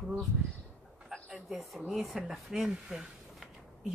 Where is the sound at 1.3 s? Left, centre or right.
Centre.